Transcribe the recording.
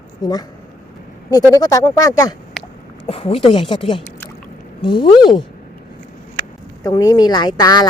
นี่นะ นี่ตัวนี้ก็ตากว้างๆจ้ะ โอ้โหตัวใหญ่จ้ะตัวใหญ่ นี่ ตรงนี้มีหลายตา